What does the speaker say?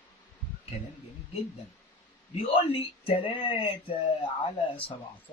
كلام جميل جدا. بيقول لي 3 على 17.